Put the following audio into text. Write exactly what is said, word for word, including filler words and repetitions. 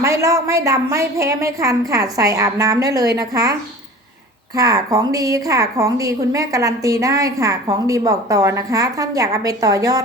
ไม่ลอกไม่ดำไม่แพ้ไม่คันค่ะ ใส่อาบน้ำได้เลยนะคะ ค่ะ ของดีค่ะ ของดีคุณแม่การันตีได้ค่ะ ของดีบอกต่อนะคะ ท่านอยากเอาไปต่อยอด